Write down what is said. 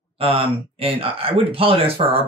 And I would apologize for our